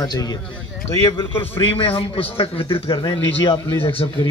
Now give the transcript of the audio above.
चाहिए। तो ये बिल्कुल फ्री में हम पुस्तक वितरित कर रहे हैं, लीजिए आप प्लीज एक्सेप्ट करिए।